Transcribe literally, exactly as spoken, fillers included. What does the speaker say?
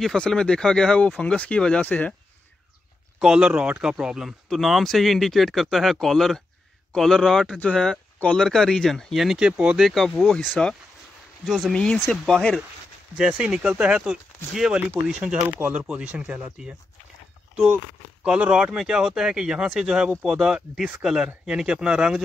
की फसल में देखा गया है वो फंगस की वजह से है, कॉलर रॉट का प्रॉब्लम। तो नाम से ही इंडिकेट करता है collar, collar rot जो है कॉलर का रीजन यानी कि पौधे का वो हिस्सा जो ज़मीन से बाहर जैसे ही निकलता है तो ये वाली पोजीशन जो है वो कॉलर पोजीशन कहलाती है। तो कॉलर रॉट में क्या होता है कि यहाँ से जो है वो पौधा डिसकलर यानी कि अपना रंग।